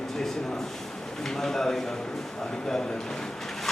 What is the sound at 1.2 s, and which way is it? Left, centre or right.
Speech, centre.